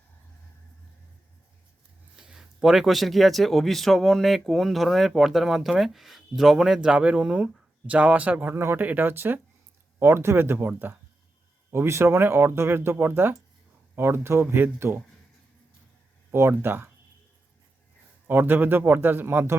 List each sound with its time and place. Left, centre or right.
2.1 s speech: centre; by 15.0 s right
16.3 s speech: right
18.3 s speech: right